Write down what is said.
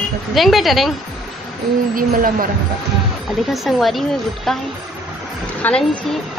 रेंग बेटा, रेंग। दी मला मरा। देखा संगवारी हो, गुटखा है, खाना नहीं चाहिए।